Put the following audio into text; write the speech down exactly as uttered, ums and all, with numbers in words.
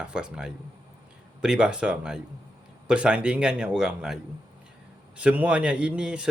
Nafas Melayu, peribahasa Melayu, persandingan yang orang Melayu. Semuanya ini.